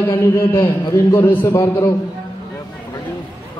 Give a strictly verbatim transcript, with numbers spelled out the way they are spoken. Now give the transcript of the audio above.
Candidate है, अभी इनको रेस से बाहर करो।